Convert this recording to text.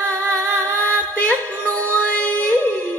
Tiếc nuối.